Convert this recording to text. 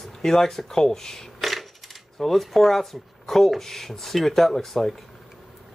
He likes a Kolsch. So let's pour out some Kolsch and see what that looks like.